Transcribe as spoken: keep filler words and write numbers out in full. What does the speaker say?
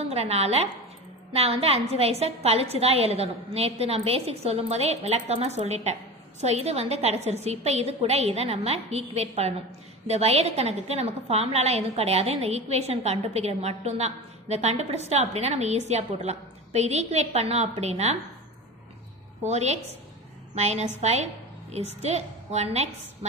ங்கிறனால நான் வந்து அஞ்சு வயசை கழிச்சு தான் எழுதணும். நேற்று நான் பேசிக் சொல்லும் போதே விளக்கமாக சொல்லிட்டேன். ஸோ இது வந்து கிடச்சிருச்சு. இப்போ இது கூட இதை நம்ம ஈக்குவேட் பண்ணணும். இந்த வயது கணக்குக்கு நமக்கு ஃபார்முலாலாம் எதுவும் கிடையாது. இந்த ஈக்குவேஷன் கண்டுபிடிக்கிறது மட்டும்தான். இதை கண்டுபிடிச்சிட்டோம் அப்படின்னா நம்ம ஈஸியாக போடலாம். இப்போ இது ஈக்குவேட் பண்ணோம் அப்படின்னா four x minus five is to one x.